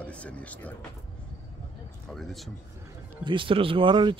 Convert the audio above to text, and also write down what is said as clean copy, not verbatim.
Radi se ništa. Pa vidjet ćemo. Vi ste razgovarali.